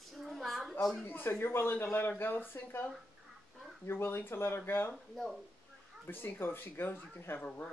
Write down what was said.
Mom. Oh, so you're willing to let her go, Cinco? Huh? You're willing to let her go? No. But Cinco, if she goes, you can have her room.